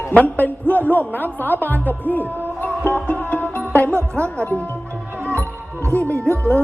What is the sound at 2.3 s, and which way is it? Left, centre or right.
Music, right.